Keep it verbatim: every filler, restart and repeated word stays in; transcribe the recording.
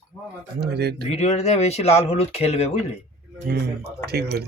Red. ভিডিওতে বেশি লাল হলুদ খেলবে, বুঝলি? হুম, ঠিক বলেছিস।